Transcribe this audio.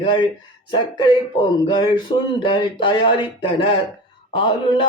சர்க்கரை பொங்கல், சுண்டல் தயாரித்தனர். அருணா.